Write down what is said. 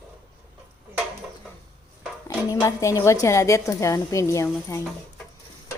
એની માથે એની વજન આ દેતું જવાનું પીંડિયામાં થાય.